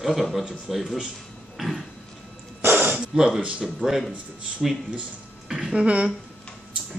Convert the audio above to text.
That's a bunch of flavors. Well, there's the bread, it's got sweetness.